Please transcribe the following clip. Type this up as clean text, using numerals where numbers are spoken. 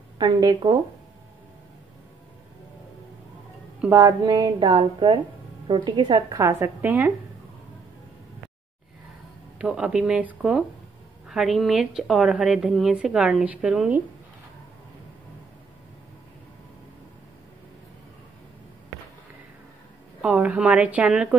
अंडे को बाद में डालकर रोटी के साथ खा सकते हैं। तो अभी मैं इसको हरी मिर्च और हरे धनिए से गार्निश करूंगी। और हमारे चैनल को